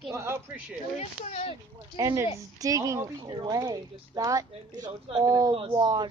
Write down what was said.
I appreciate it. And it's digging away. That is all water.